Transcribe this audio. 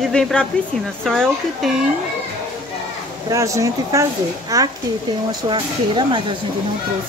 E vem pra piscina, só é o que tem pra gente fazer. Aqui tem uma churrasqueira, mas a gente não trouxe.